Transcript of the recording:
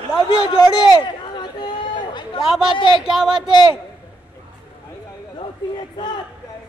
Love you जोड़ी, क्या बात है, क्या बात है।